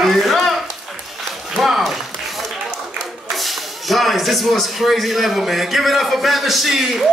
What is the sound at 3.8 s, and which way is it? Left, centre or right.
A man's voice, centre.